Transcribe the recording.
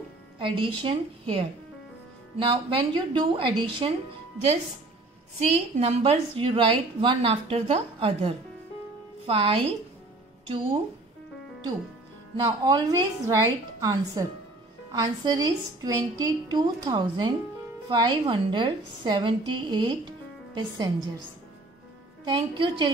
Addition here. Now when you do addition, just see numbers you write one after the other. 5, 2, 2. Now always write answer. Answer is 22,578 passengers. Thank you, children.